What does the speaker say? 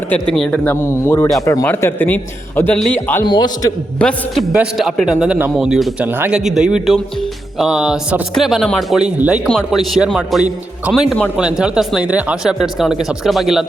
ಮಾಡ್ತಾ ಇರ್ತೀನಿ. 2ರಿಂದ 3 video upload ಮಾಡ್ತಾ ಇರ್ತೀನಿ. ಅದರಲ್ಲಿ almost best best update ಅಂತಂದರೆ ನಮ್ಮ ಒಂದು ಯೂಟ್ಯೂಬ್ ಚಾನಲ್. ಹಾಗಾಗಿ ದಯವಿಟ್ಟು ಸಬ್ಸ್ಕ್ರೈಬನ್ನು ಮಾಡ್ಕೊಳ್ಳಿ, ಲೈಕ್ ಮಾಡ್ಕೊಳ್ಳಿ, ಶೇರ್ ಮಾಡ್ಕೊಳ್ಳಿ, ಕಮೆಂಟ್ ಮಾಡ್ಕೊಳ್ಳಿ ಅಂತ ಹೇಳ್ತಾ ಸ್ನೇಹಿತರೆ, ಆಶಾ ಅಪ್ಡೇಟ್ಸ್ ಕನ್ನಡಕ್ಕೆ ಸಬ್ಸ್ಕ್ರೈಬ್ ಆಗಿಲ್ಲ.